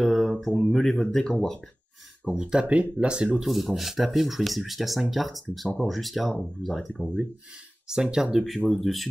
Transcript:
pour meuler votre deck en warp. Quand vous tapez, là c'est l'auto de quand vous tapez, vous choisissez jusqu'à 5 cartes, donc c'est encore jusqu'à, vous vous arrêtez quand vous voulez. 5 cartes depuis votre dessus.